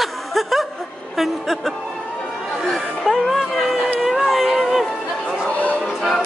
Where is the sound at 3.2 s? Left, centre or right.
Centre.